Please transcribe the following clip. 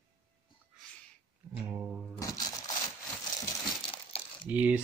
और ये।